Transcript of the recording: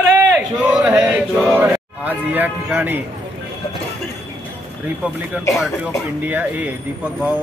चोर है, चोर है. आज या ठिकाणी Republican party of India Deepak Bhau.